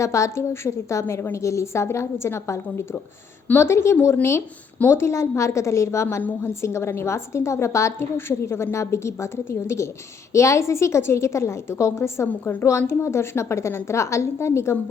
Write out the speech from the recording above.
ಪಾರ್ಥಿವ ಶರೀರದ ಮೆರವಣಿಗೆಯಲ್ಲಿ ಸಾವಿರಾರು ಜನ ಪಾಲ್ಗೊಂಡಿದ್ದರು. ಮೊದಲಿಗೆ ಮೂರನೇ ಮೋತಿಲಾಲ್ ಮಾರ್ಗದಲ್ಲಿರುವ ಮನಮೋಹನ್ ಸಿಂಗ್ ಅವರ ನಿವಾಸದಿಂದ ಅವರ ಪಾರ್ಥಿವ ಶರೀರವನ್ನು ಬಿಗಿ ಭದ್ರತೆಯೊಂದಿಗೆ ಎಐಸಿಸಿ ಕಚೇರಿಗೆ ತರಲಾಯಿತು. ಕಾಂಗ್ರೆಸ್ ಮುಖಂಡರು ಅಂತಿಮ ದರ್ಶನ ಪಡೆದ ನಂತರ ಅಲ್ಲಿಂದ ನಿಗಮ್.